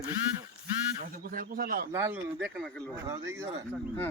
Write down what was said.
लाल देखना कलर राहू दे की जरा.